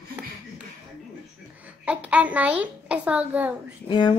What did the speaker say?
Like at night, I saw a ghost. Yeah.